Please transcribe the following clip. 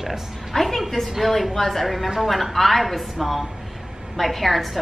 I think this really was, I remember when I was small, my parents took